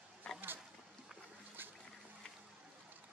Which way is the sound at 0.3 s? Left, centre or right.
Left.